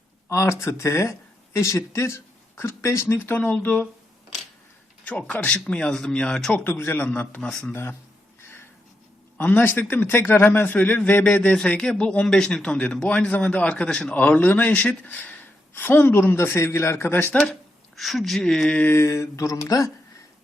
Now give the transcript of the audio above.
Artı T eşittir 45 Newton oldu. Çok karışık mı yazdım ya? Çok da güzel anlattım aslında. Anlaştık değil mi? Tekrar hemen söyleyeyim. VBDSG bu 15 Newton dedim. Bu aynı zamanda arkadaşın ağırlığına eşit. Son durumda sevgili arkadaşlar, şu durumda.